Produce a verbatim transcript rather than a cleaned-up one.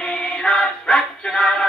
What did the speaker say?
Stretching out.